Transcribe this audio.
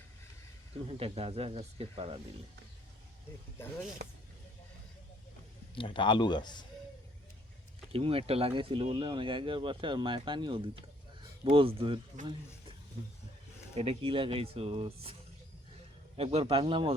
তুমি একটা গাঁজা গাছকে পাড়া দিলে। একটা আলু গাছ। হিমু একটা লাগাইছিল বললে অনেক আগের বাসায়, আর মায়ে পানিও দিত। বোঝ। এটা কি লাগাইছো? একবার বাংলা মজা।